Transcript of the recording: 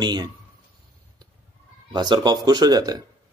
है। वासरकॉफ खुश हो जाता है।